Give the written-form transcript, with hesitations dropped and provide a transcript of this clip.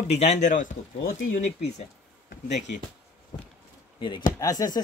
Design दे रहा हूँ इसको, बहुत ही यूनिक पीस है। देखिए ये देखिए, ऐसे ऐसे।